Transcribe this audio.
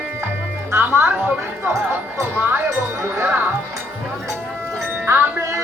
আমার গোবিন্দ ভক্ত মা এবং বোনেরা, আমি।